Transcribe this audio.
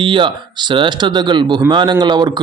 ശ്രേഷ്ഠതകൾ, ബഹുമാനങ്ങൾ അവർക്ക്.